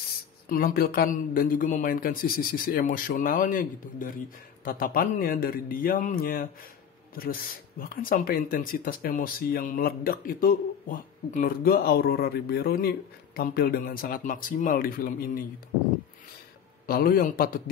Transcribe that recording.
Menampilkan dan juga memainkan sisi-sisi emosionalnya gitu, dari tatapannya, dari diamnya, terus bahkan sampai intensitas emosi yang meledak itu, wah, menurut gue Aurora Ribero ini tampil dengan sangat maksimal di film ini gitu. Lalu yang patut